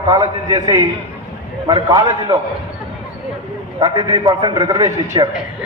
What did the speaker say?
ఆలోచన చేసి మరి కాలేజీలో 33% రిజర్వేషన్ ఇచ్చారు.